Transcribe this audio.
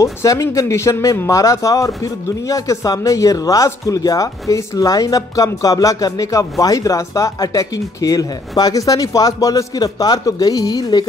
Seeming condition में मारा था और फिर दुनिया के सामने ये राज खुल गया कि इस लाइनअप का मुकाबला करने का वाहिद रास्ता अटैकिंग खेल है। पाकिस्तानी फास्ट बॉलर्स की रफ्तार तो गई ही, लेकिन।